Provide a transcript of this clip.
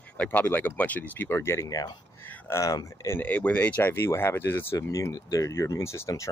Like probably like a bunch of these people are getting now. And with HIV, what happens is your immune system